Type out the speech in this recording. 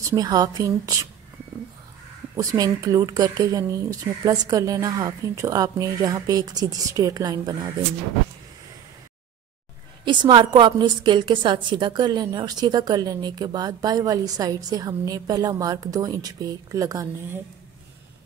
उसमें half inch उसमें include करके, यानी उसमें प्लस कर लेना हाफ इंच, और आपने यहाँ पे एक सीधी स्ट्रेट लाइन बना देनी है। इस मार्क को आपने स्केल के साथ सीधा कर लेना है और सीधा कर लेने के बाद बाहर वाली साइड से हमने पहला मार्क 2 इंच पे लगाना है।